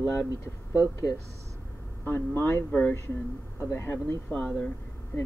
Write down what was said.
Allowed me to focus on my version of a Heavenly Father and